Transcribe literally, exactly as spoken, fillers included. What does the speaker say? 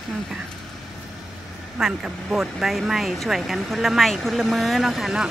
นั่นค่ะ บ้านกับบดใบไม้ช่วยกันคนละไม้คนละมือเนาะค่ะเนาะ